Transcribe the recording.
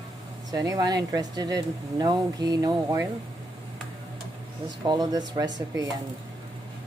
So anyone interested in no ghee, no oil, just follow this recipe and